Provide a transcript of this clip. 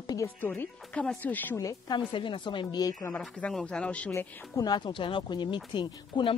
Piga story, kama sio shule, kama sasa hivi nasoma MBA, kuna marafiki zangu nakutana nao shule, kuna watu nakutana nao kwenye meeting, kuna.